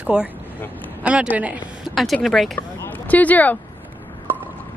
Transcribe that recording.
Score. I'm not doing it. I'm taking a break. 2-0.